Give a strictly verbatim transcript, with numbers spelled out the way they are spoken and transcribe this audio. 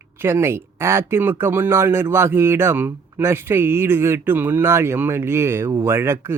சென்னை அதிமுக முன்னாள் நிர்வாகியிடம் நஷ்ட ஈடு கேட்டு முன்னாள் எம்எல்ஏ வழக்கு.